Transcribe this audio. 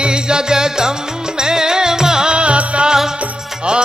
Jagdambe Mata.